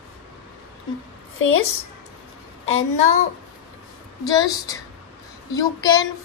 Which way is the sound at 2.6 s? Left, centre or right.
Left.